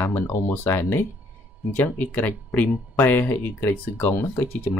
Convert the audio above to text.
មិនអូម៉ូសែននេះអញ្ចឹង y' P ហើយ y សេកុងហ្នឹងគឺជាចម្